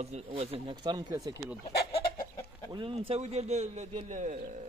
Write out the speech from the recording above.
وزن أكثر من 3 كيلو الذكر. والنساوي ديال.